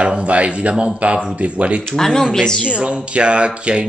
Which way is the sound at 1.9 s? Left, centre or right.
Centre.